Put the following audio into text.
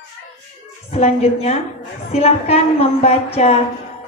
Selanjutnya, silahkan membaca.